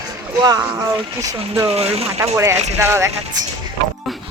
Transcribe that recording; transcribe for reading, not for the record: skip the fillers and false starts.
Wow, কি সুন্দর ভাটা পড়ে আছে, দাঁড়াও দেখাচ্ছি।